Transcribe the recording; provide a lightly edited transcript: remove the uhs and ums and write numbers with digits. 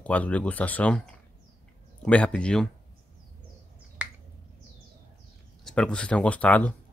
Quadro degustação. Bem rapidinho. Espero que vocês tenham gostado.